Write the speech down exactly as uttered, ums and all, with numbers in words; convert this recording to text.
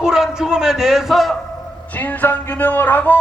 억울한 죽음에 대해서 진상규명을 하고.